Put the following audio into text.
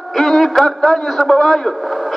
И никогда не забывают.